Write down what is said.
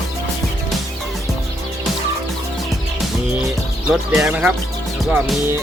มีรถแดงนะครับ แล้วก็มี